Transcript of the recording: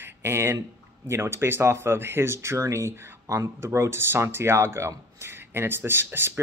And, you know, it's based off of his journey on the road to Santiago. And it's this